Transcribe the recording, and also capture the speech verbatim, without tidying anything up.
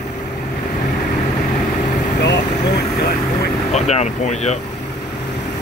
Go off the point, go at the point. Up down the point, yep.